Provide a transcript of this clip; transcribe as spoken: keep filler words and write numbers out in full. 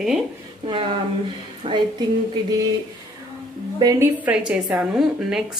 I think ఇది బెండి fry చేశాను. Next.